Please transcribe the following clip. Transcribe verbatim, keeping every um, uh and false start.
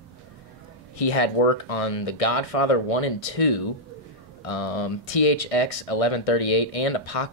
He had work on The Godfather one and two, um, T H X eleven thirty-eight, and Apocalypse.